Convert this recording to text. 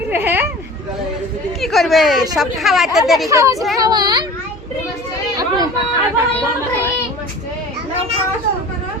কি করবে, সব খাওয়াইতে দেরি করছে। খাওয়ান।